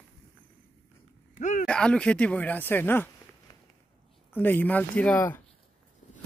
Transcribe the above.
आलु खेती भइरहेछ हैन। अन्त हिमालतिर।